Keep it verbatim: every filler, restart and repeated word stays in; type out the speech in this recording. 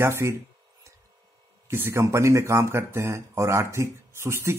या फिर किसी कंपनी में काम करते हैं और आर्थिक सुस्ती।